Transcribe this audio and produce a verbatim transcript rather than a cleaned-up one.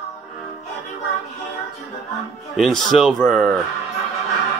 In silver.